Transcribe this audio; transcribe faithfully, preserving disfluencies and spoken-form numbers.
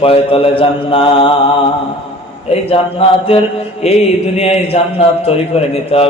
পায়ে তলে জান্নাত। এই জান্নাতের, এই দুনিয়ায় জান্নাত তৈরি করে নিতে হবে।